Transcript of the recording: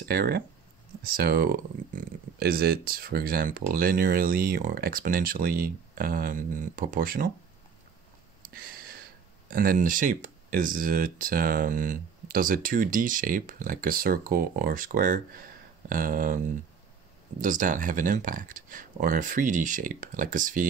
Area. So is it, for example, linearly or exponentially proportional? And then the shape, is it, does a 2D shape, like a circle or square, does that have an impact? Or a 3D shape, like a sphere?